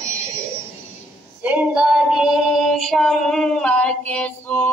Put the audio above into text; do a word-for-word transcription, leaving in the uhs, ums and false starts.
जिंदगी शम्मा के।